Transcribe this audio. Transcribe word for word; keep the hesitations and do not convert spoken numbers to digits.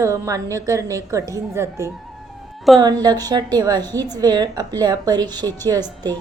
मान्य करणे कठीण जाते. पण लक्षात ठेवा, हीच वेळ आपल्या परीक्षेची असते.